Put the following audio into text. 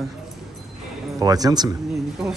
Полотенцами? Не, не.